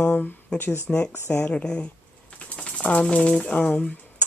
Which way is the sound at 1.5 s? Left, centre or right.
Left.